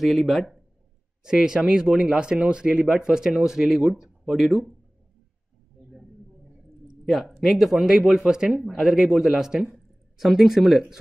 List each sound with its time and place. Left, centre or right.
0.0 s speech: centre
1.2 s a man's voice: centre
7.1 s a man's voice: centre